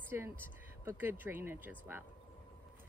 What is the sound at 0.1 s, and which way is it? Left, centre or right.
A woman's voice, centre.